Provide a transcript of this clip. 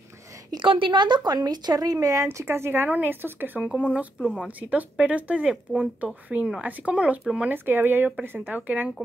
Y continuando con Miss Cherry, vean, chicas, llegaron estos que son como unos plumoncitos, pero esto es de punto fino, así como los plumones que ya había yo presentado, que eran como